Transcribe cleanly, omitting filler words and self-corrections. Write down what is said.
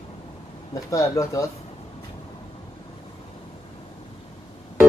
نختار بلوتوث.